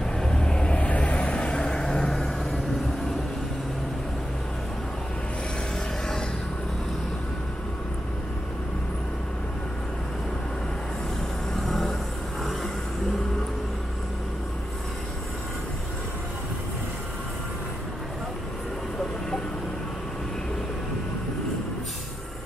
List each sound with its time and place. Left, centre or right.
0.2 s vehicle: centre
0.7 s vehicle: left; by 2.6 s centre
11.6 s vehicle: centre